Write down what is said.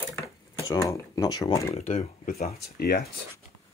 So not sure what I'm going to do with that yet.